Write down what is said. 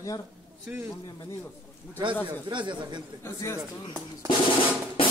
Sí. Son bienvenidos. Muchas gracias. Gracias, agente. Gracias.